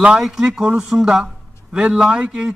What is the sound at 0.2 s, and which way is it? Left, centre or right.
Speech, centre.